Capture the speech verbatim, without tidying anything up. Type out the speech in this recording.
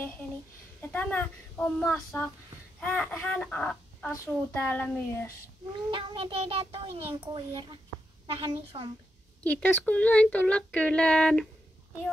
Mieheni. Ja tämä on Masa. Hän, hän asuu täällä myös. Minä olen teidän toinen koira. Vähän isompi. Kiitos, kun sain tulla kylään. Joo.